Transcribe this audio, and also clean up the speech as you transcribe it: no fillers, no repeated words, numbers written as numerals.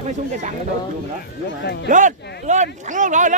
Mới xuống cây xăng. Lên, lên, thẳng luôn rồi.